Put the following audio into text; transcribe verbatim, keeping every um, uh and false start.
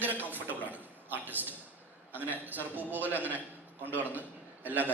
കംഫർട്ടബിളാണ് artist. അങ്ങനെ sir പൂ പോലെ അങ്ങനെ കൊണ്ടു നടന്ന് എല്ലാ.